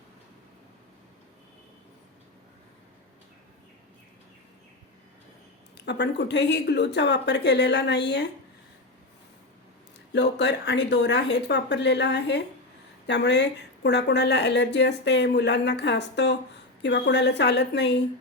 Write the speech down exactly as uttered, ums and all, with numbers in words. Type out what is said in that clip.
आपण कुठेही ग्लूचा वापर केलेला नाही आहे, लोकर आणि दोरा हेच वापरलेला आहे. त्यामुळे कुणाकुणाला ॲलर्जी असते, मुलांना खासतं किंवा कुणाला चालत नाही.